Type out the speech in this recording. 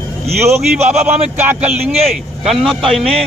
योगी बाबा में क्या कर लेंगे, करना तो इन्हें।